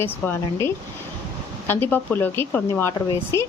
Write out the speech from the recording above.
వేసుకోవాలండి. కందిపప్పులోకి కొన్ని వాటర్ వేసి.